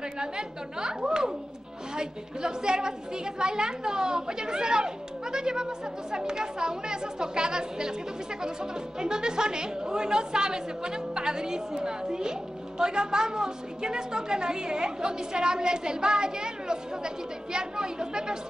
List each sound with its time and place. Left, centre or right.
0.2 s a woman's voice: right
9.0 s a woman's voice: right